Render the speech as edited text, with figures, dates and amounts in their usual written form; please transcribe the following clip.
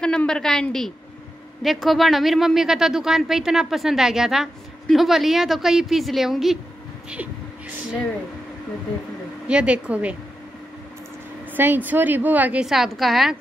Number का Andy. देखो बाणो, मेरी मम्मी का तो दुकान पे इतना पसंद आ गया था, नो बोली है तो कई पीस ले। ले ये देखो वे सही छोरी बुआ के हिसाब का है।